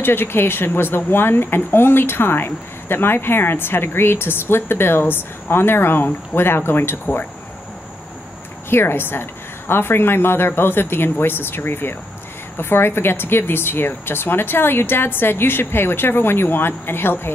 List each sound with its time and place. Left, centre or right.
0.0 s speech: left
8.6 s speech: left